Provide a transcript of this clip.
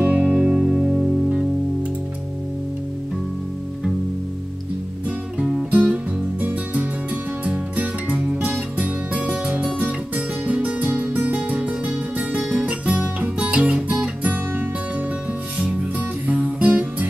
She broke down.